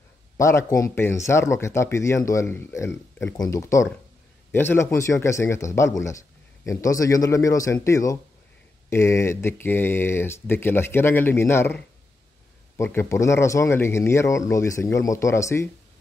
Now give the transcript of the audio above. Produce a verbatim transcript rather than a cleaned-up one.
para compensar lo que está pidiendo el, el, el conductor. Esa es la función que hacen estas válvulas. Entonces yo no le miro sentido eh, de que, de que las quieran eliminar, porque por una razón el ingeniero lo diseñó el motor así.